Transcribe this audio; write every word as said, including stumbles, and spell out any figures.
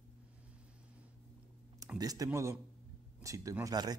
De este modo, si tenemos la recta